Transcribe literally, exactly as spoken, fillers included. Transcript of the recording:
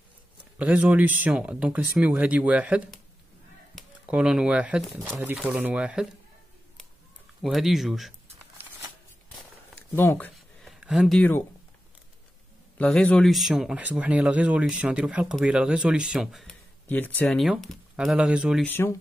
Résolution، donc نسميو هادي واحد، colonne واحد، هادي colonne واحد وهادي جوج. Donc هنديرو la résolution، نحسبو حنايا la résolution، نديرو بحال قبيلة، la résolution ديال الثانية على la résolution.